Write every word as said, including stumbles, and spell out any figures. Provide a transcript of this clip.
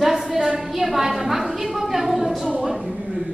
Dass wir dann hier weitermachen. Hier kommt der hohe Ton.